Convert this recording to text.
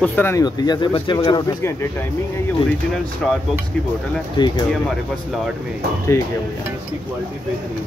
उस तरह नहीं होती जैसे बच्चे वगैरह। 24 घंटे टाइमिंग है। ये ओरिजिनल स्टारबक्स की बोतल है। ठीक है। ये हमारे पास लाट में है। ठीक है। इसकी क्वालिटी बेहतरीन।